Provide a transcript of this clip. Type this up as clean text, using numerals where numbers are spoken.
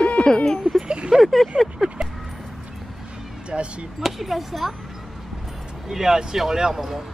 T'es assis. Moi je suis comme ça. Il est assis en l'air, maman.